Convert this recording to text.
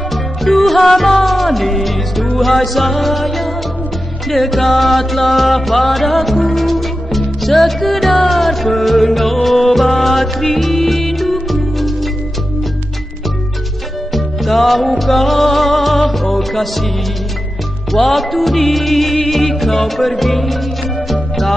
Duhai manis, duhai sayang, dekatlah padaku, sekedar pengobat rinduku. Tahukah, oh kasih, waktu di kau pergi.